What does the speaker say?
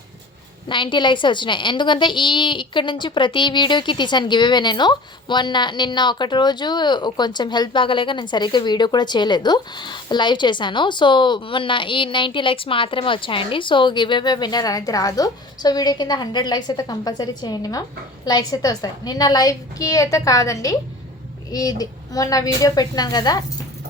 90 likes వచ్చినాయి. ఎందుకంటే ఇక్కడ నుంచి ప్రతి వీడియోకి తీసాను గివ్ అవే నేను. నిన్న ఒకటి రోజు కొంచెం హెల్త్ బాగాలేక నేను సరిగ్గా వీడియో కూడా చేయలేదు, లైవ్ చేశాను. సో మొన్న ఈ 90 లైక్స్ మాత్రమే వచ్చాయండి. So give away winner అనేది రాదు. సో వీడియో కింద 100 లైక్స్ అయితే కంపల్సరీ చేయండి మ్యామ్, లైక్స్ అయితే వస్తాయి. నిన్న లైవ్కి అయితే కాదండి, ఇది మొన్న వీడియో పెట్టినాను కదా.